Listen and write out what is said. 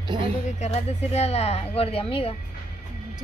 Algo que querrás decirle a la gordi amiga.